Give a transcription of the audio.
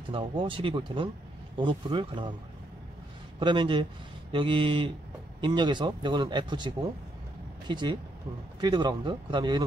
나오고 12V는 on off를 가능한 거예요. 그러면 이제 여기 입력에서 이거는 FG고 PG, field ground, 그 다음에 여기는.